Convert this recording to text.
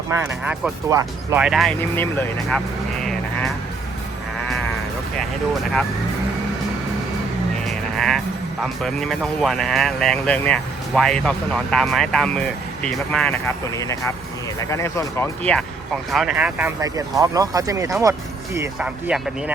มากๆนะฮะกดตัวลอยได้นิ่มๆเลยนะครับนี่นะฮะ ยกแขนให้ดูนะครับ นี่นะฮะปั๊มเปิมนี่ไม่ต้องห่วงนะฮะแรงเริงเนี่ยไวตอบสนองตามไม้ตามมือดีมากๆนะครับตัวนี้นะครับนี่แล้วก็ในส่วนของเกียร์ของเขานะฮะตามไซเกียร์ torque เนาะเขาจะมีทั้งหมด 4 3 เกียร์แบบนี้นะ